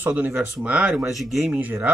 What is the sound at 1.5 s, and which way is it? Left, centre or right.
Speech, right.